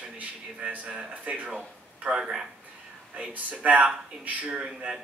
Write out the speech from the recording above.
Initiative as a federal program. It's about ensuring that